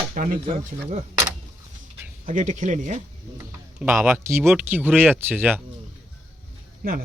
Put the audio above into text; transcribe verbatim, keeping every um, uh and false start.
Turning point ছিল গো। আগে এটা খেলে নি, হ্যাঁ। বাবা, কিবোর্ড কি ঘুরে যাচ্ছে যা। না না।